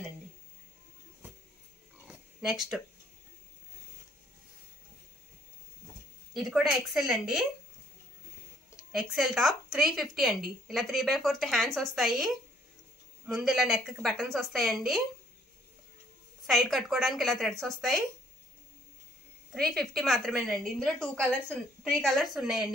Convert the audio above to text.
అండి. నెక్స్ట్ ఇది కూడా ఎక్సెల్ అండి. XL top 350 అండి. ఇలా 3/4 హ్యాండ్స్ వస్తాయి. ముందు ఇలా నెక్కి బటన్స్ వస్తాయండి. సైడ్ కట్టుకోవడానికి ఇలా థ్రెడ్స్ వస్తాయి. 350 మాత్రమేనండి. ఇందులో 2 కలర్స్ 3 కలర్స్ ఉన్నాయండి.